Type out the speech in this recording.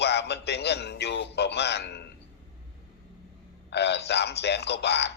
ว่ามันเป็นเงินอยู่ประมาณ 300,000 กว่าบาท